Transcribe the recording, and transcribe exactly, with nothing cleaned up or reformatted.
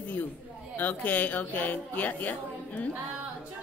You. Okay, okay. Yeah, yeah. Mm-hmm. Uh,